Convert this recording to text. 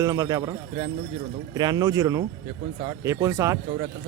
Number द्या बरं. 9309. 9309. 59. 59. 74.